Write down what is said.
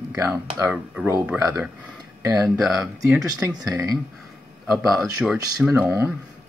Gown, or robe rather. And the interesting thing about Georges Simenon